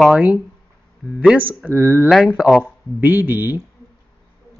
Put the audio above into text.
This length of BD.